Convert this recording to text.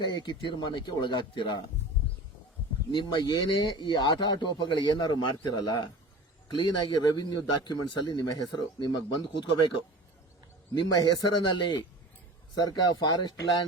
ಏಕಾಏಕಿ ತೀರ್ಮಾನಕ್ಕೆ ಒಳಗಾಗ್ತೀರಾ? ನಿಮ್ಮ ಏನೇ ಈ ಆಟ ಆಟೋಪಗಳು ಏನಾದ್ರು ಮಾಡ್ತಿರಲ್ಲ, ಕ್ಲೀನಾಗಿ ರೆವಿನ್ಯೂ ಡಾಕ್ಯುಮೆಂಟ್ಸ್ ಅಲ್ಲಿ ನಿಮ್ಮ ಹೆಸರು ನಿಮಗೆ ಬಂದು ಕೂತ್ಕೋಬೇಕು. ನಿಮ್ಮ ಹೆಸರಿನಲ್ಲಿ ಸರ್ಕಾರ ಫಾರೆಸ್ಟ್ ಲ್ಯಾಂಡ್.